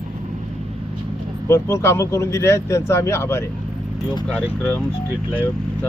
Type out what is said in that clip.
भरपूर कामं करून दिली आहेत, त्यांचा आम्ही आभार आहे. जो कार्यक्रम स्ट्रीट लाईटचा.